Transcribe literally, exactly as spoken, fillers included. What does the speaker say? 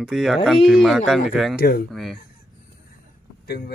Nanti akan dimakan nih, geng. Nih.